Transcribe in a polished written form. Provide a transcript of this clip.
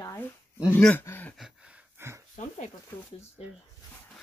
Die. Some type of poop is there.